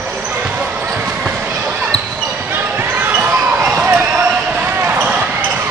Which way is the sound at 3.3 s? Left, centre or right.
Centre.